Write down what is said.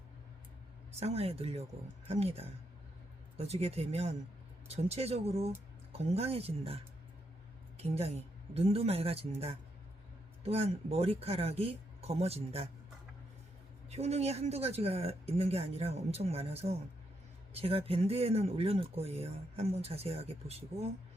쌍화에 넣으려고 합니다. 넣어주게 되면 전체적으로 건강해진다. 굉장히 눈도 맑아진다. 또한 머리카락이 검어진다. 효능이 한두 가지가 있는 게 아니라 엄청 많아서 제가 밴드에는 올려놓을 거예요. 한번 자세하게 보시고.